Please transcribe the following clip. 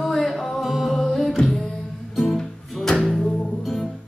It all again for you.